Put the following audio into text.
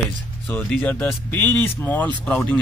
So these are the very small sprouting.